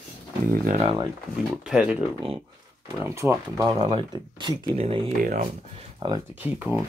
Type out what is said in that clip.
Niggas that I like to be repetitive on what I'm talking about. I like to kick it in their head. I like to keep on.